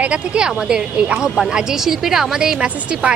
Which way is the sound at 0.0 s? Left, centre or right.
Centre.